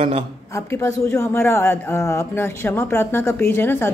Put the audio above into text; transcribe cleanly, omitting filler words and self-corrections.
आपके पास वो जो हमारा अपना क्षमा प्रार्थना का पेज है ना।